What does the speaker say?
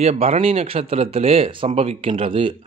பரணி நட்சத்திரத்திலே சம்பவிக்கின்றது.